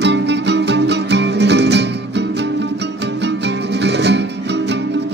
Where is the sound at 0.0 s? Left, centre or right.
Right.